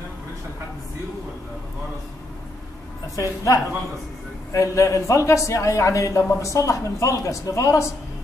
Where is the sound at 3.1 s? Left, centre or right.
Left.